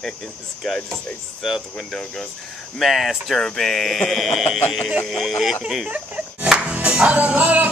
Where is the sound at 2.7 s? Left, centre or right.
Centre.